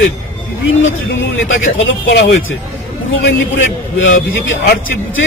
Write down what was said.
বিভিন্ন তৃণমূল নেতাকে তলব করা হয়েছে। পূর্ব মেদিনীপুরে বিজেপি হারছে বুঝে।